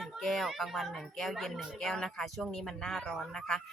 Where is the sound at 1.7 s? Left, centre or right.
Centre.